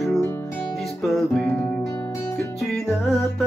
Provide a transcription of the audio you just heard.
Disparu, que tu n'as pas.